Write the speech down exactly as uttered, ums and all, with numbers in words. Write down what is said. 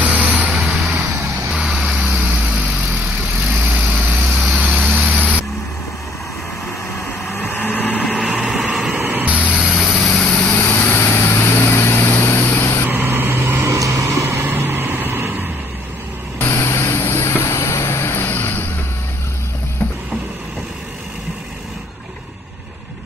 (no speech)